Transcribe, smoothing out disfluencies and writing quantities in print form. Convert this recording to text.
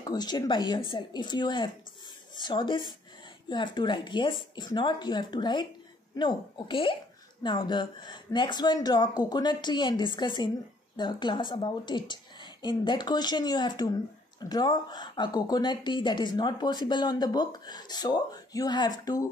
Question by yourself. If you have saw this, you have to write yes. If not, you have to write no. Okay. Now the next one, draw coconut tree and discuss in the class about it. In that question, you have to draw a coconut tree. That is not possible on the book. So you have to